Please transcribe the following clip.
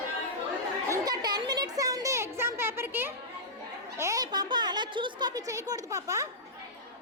ఇంకా 10 మినిట్స్ ఉంది ఎగ్జామ్ పేపర్కి. ఏ పాప, అలా చూసి కాపీ చేయకూడదు పాప.